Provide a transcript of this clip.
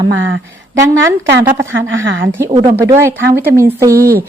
มา ดังนั้นการรับประทานอาหารที่อุดมไปด้วยทั้งวิตามินซี